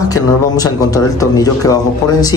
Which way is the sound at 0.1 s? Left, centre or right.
Centre.